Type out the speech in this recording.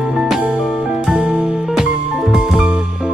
(no speech)